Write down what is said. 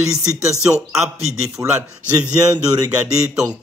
Félicitations, Happy Defolan. Je viens de regarder ton